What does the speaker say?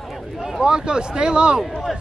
Marco, stay low.